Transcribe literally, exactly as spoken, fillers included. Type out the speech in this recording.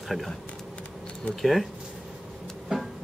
Très bien. Ok.